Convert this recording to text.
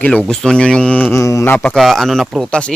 Kilo, gusto nyo yung napaka ano na prutas.